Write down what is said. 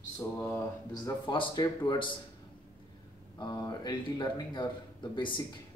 So this is the first step towards LT learning or the basic.